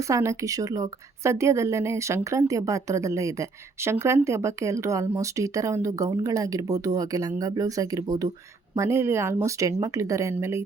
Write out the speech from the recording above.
ಸಾನ ಕಿಶೋರ್ ಲಾಗ್. ಸದ್ಯದಲ್ಲೇ ಸಂಕ್ರಾಂತಿ ಹಬ್ಬ ಹತ್ರದಲ್ಲೇ ಇದೆ. ಸಂಕ್ರಾಂತಿ ಹಬ್ಬಕ್ಕೆ ಎಲ್ಲರೂ ಆಲ್ಮೋಸ್ಟ್ ಈ ಥರ ಒಂದು ಗೌನ್ಗಳಾಗಿರ್ಬೋದು, ಹಾಗೆ ಲಂಗ ಬ್ಲೌಸ್ ಆಗಿರ್ಬೋದು, ಮನೆಯಲ್ಲಿ ಆಲ್ಮೋಸ್ಟ್ ಹೆಣ್ಮಕ್ಳಿದ್ದಾರೆ ಅಂದಮೇಲೆ.